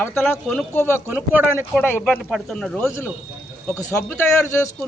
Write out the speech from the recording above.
అవతల కొనుక్కోవడానికి కూడా ఇబ్బంది పడుతున్న రోజులు. ఒక సబ్బు తయారు చేసుకుని.